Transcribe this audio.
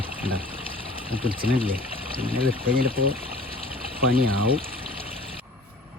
കണ്ടോ, പിടിച്ചിട്ടില്ലേ? ഇങ്ങനെ വിട്ടാൽ ചിലപ്പോൾ പണിയാവും.